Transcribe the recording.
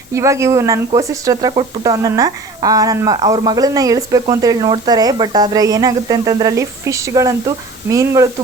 ಇವಾಗ ಇವು ನನ್ನ ಕೋಸಿಸ್ಟ್ರ್ ಹತ್ರ ಕೊಟ್ಬಿಟ್ಟು ಅವನನ್ನು ಅವ್ರ ಮಗಳನ್ನ ಇಳಿಸ್ಬೇಕು ಅಂತ ಹೇಳಿ ನೋಡ್ತಾರೆ. ಬಟ್ ಆದರೆ ಏನಾಗುತ್ತೆ ಅಂತಂದ್ರೆ ಅಲ್ಲಿ ಫಿಶ್ಗಳಂತೂ ಮೀನುಗಳು.